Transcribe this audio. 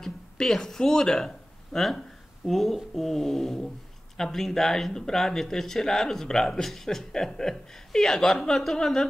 Que perfura, né, a blindagem do Bradley. Então eles tiraram os Bradley. E agora estão mandando.